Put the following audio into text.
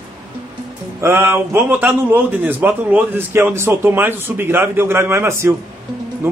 Vamos botar no loudness, bota no loudness, que é onde soltou mais o subgrave e deu o grave mais macio. No